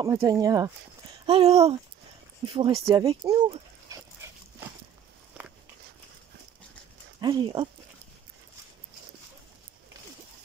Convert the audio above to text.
Matania. Alors, il faut rester avec nous. Allez, hop.